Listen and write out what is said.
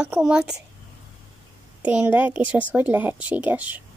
Lakomat? Tényleg? És ez hogy lehetséges?